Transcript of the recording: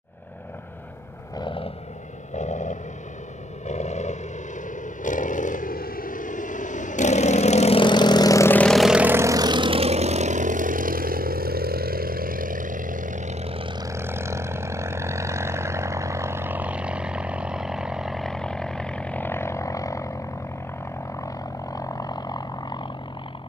(no speech)